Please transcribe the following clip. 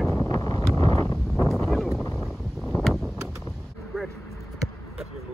Yellow. Red.